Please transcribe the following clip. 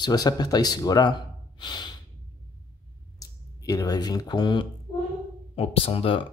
Se você apertar e segurar, ele vai vir com a opção da